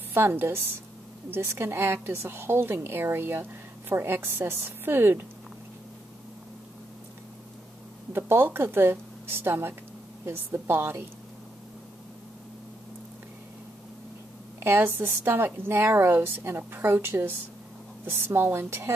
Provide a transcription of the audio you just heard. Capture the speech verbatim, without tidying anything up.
Fundus. This can act as a holding area for excess food. The bulk of the stomach is the body. As the stomach narrows and approaches the small intestine,